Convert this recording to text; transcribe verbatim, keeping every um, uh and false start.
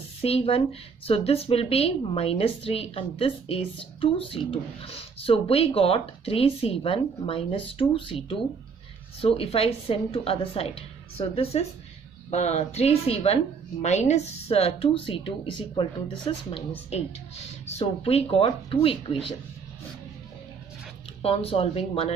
C one. So this will be minus three and this is two C two. So we got three C one minus two C two. So if I send to other side, so this is uh, three C one minus, uh, two C two is equal to, this is minus eight. So we got two equations on solving one.